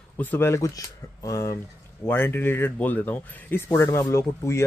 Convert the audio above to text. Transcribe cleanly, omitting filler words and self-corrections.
उससे पहले कुछ वारंटी रिलेटेड बोल देता हूँ। इस प्रोडक्ट में आप लोगों को 2 ईयर।